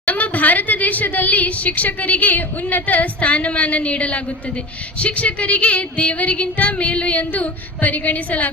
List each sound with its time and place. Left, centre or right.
0.0 s a woman's voice: left
4.9 s female singing: left